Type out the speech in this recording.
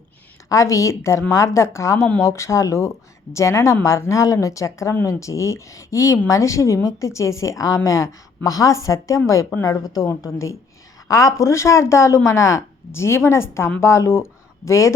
అవి ధర్మార్థ కామ మోక్షాలు, జనన మరణాలను చక్రం నుంచి ఈ మనిషి విముక్తి చేసి ఆమె మహాసత్యం వైపు నడుపుతూ ఉంటుంది. ఆ పురుషార్థాలు మన జీవన స్తంభాలు. వేద.